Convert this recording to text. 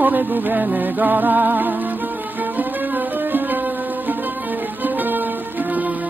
بگو به نگارم.